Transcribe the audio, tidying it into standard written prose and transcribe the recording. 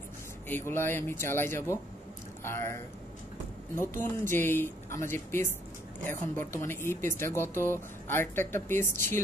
এইগুলাই আমি চালাই যাব। আর নতুন যেই আমার যে পেজ এখন বর্তমানে এই পেজটা, গত আরেকটা একটা পেজ ছিল।